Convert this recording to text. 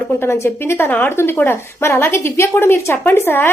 ఆడుకుంటానని చెప్పింది, తను ఆడుతుంది కూడా. మరి అలాగే దివ్య కూడా మీరు చెప్పండి సార్.